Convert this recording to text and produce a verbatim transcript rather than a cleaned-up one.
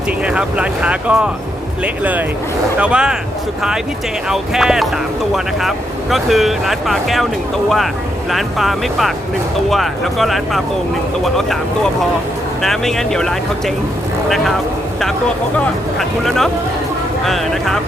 จริงนะครับ ร้านค้าก็เละเลย แต่ว่าสุดท้ายพี่เจเอาแค่ สาม ตัวนะครับ ก็คือร้านปลาแก้ว หนึ่ง ตัว ร้านปลาไม่ปัก หนึ่ง ตัว แล้วก็ร้านปลาโป่งหนึ่งตัวเอา สาม ตัวพอนะไม่งั้นเดี๋ยวร้านเขาเจ๊งนะครับสามตัวเขาก็ขาดทุนแล้วเนาะ เออนะครับ